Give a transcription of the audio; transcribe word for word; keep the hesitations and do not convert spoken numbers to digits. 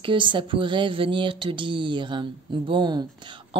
Que ça pourrait venir te dire? Bon.